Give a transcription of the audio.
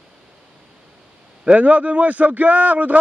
La noire de moi sans cœur, le drapeau.